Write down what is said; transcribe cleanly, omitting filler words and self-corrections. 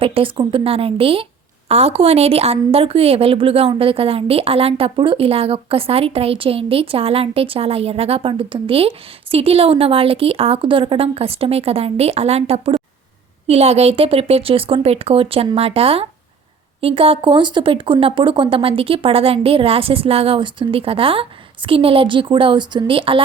పెట్టేసుకుంటున్నానండి. ఆకు అనేది అందరికీ అవైలబుల్గా ఉండదు కదండి. అలాంటప్పుడు ఇలాగ ఒక్కసారి ట్రై చేయండి. చాలా అంటే చాలా ఎర్రగా పండుతుంది. సిటీలో ఉన్న వాళ్ళకి ఆకు దొరకడం కష్టమే కదండి. అలాంటప్పుడు ఇలాగైతే ప్రిపేర్ చేసుకొని పెట్టుకోవచ్చు అన్నమాట. ఇంకా కోన్స్తో పెట్టుకున్నప్పుడు కొంతమందికి పడదండి, ర్యాషెస్ లాగా వస్తుంది కదా, స్కిన్ ఎలర్జీ కూడా వస్తుంది. అలా.